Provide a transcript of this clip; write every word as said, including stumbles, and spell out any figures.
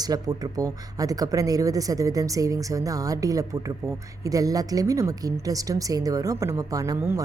போட்டிருப்போம். அதுக்கப்புறம் இந்த இருபது சதவீதம் சேவிங்ஸை வந்து ஆர்டியில் போட்டிருப்போம். இது எல்லாத்துலேயுமே நமக்கு இன்ட்ரெஸ்ட்டும் சேர்ந்து வரும். அப்போ நம்ம பணமும்.